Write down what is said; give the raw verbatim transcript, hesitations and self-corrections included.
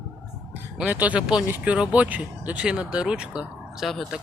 Вони теж повністю робочі, тут ще й ручка, ця вже.